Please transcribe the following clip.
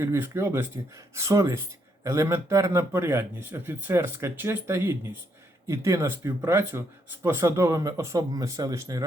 Львівської області совість, елементарна порядність, офіцерська честь та гідність іти на співпрацю з посадовими особами селищної ради.